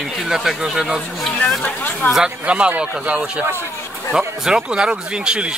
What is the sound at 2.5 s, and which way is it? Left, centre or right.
Speech, right.